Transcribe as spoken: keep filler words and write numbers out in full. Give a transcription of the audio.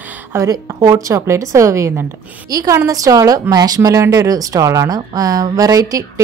അവർ hot chocolate serve ചെയ്യുന്നുണ്ട്. ഈ കാണുന്ന സ്റ്റോള് മാഷ്മെലോന്റെ ഒരു സ്റ്റോളാണ്. വെറൈറ്റി.